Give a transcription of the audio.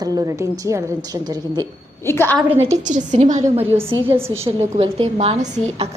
నటించి అలరించడం జరిగింది. ఇక ఆవిడ నటించిన సినిమాలు మరియు సీరియల్స్ విషయంలోకి వెళ్తే మానసి,